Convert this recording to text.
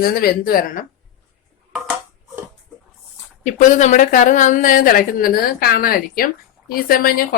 നിന്ന് വെന്ത് വരണം. ഇപ്പോൾ ഇത് നമ്മുടെ കറി നന്നായി തിളയ്ക്കുന്നുണ്ട്, കാണാമായിരിക്കും. ഈ സമയം ഞാൻ